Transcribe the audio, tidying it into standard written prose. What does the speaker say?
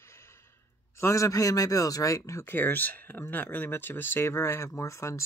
As long as I'm paying my bills, right? Who cares? I'm not really much of a saver. I have more fun.